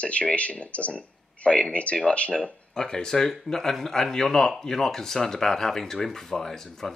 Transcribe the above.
Situation. It doesn't frighten me too much, no. Okay, so and you're not concerned about having to improvise in front